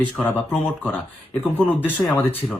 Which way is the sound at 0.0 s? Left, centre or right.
Left.